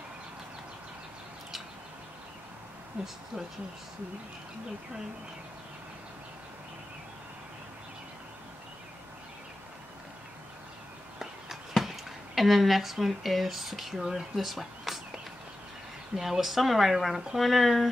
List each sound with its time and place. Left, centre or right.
3.0 s speech: centre
11.1 s speech: centre
16.2 s speech: centre